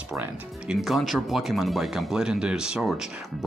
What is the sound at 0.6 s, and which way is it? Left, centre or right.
Speech, centre.